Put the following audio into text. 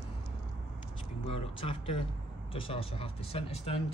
It's been well looked after. Does also have the centre stand.